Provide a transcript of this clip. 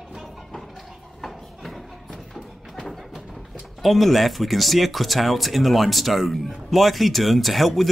On the left we can see a cutout in the limestone, likely done to help with the